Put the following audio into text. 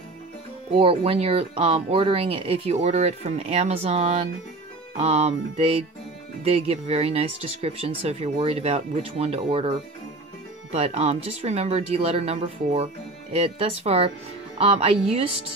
Or when you're ordering, if you order it from Amazon, they give very nice descriptions. So if you're worried about which one to order, but just remember Deletter number 4. It thus far, I used